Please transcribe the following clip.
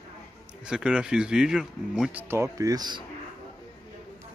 Esse aqui eu já fiz vídeo, muito top esse.